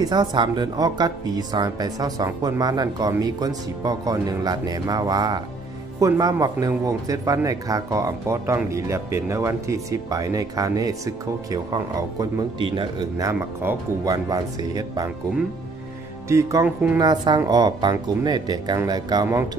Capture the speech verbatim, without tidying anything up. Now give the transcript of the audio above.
ที่เช้าสามเดือนออกัสปีสองไปเช้าสองป่นมานั่นก็มีก้นสีป้อก้อนหนึ่งลัดแหนมาว่า ป่นมาหมอกหนึ่งวงเจ็ดวันในคากออำปอต้องหลีเลียเป็นในวันที่สิบปลายในคาเนซึกโคเขียวห้องเอาก้นเมืองตีในเอิงน้ามักขอกูวันวานเสเฮ็ดปางกุม ตีก้องหุ่งหน้าสร้างออปางกุมในแต่กลางไหลกาวมองถึง